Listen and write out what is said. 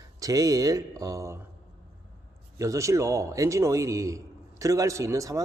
제일 연소실로 엔진 오일이 들어갈 수 있는 상황.